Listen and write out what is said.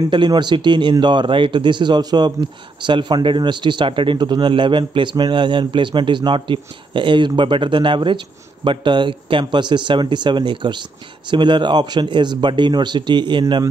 University in Indore, right? This is also a self-funded university, started in 2011. Placement is not is better than average, but campus is 77 acres. Similar option is Buddy University in